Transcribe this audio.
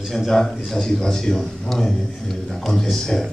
Presenta esa situación, ¿no? En el acontecer.